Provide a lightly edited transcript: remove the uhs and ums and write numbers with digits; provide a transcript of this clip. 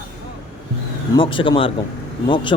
మోక్షక మార్గం. మోక్ష.